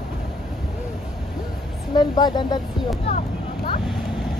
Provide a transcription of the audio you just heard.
Smell bad and that's you.